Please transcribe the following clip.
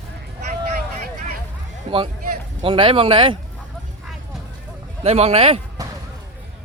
มองไหน มองไหน ได้มองไหน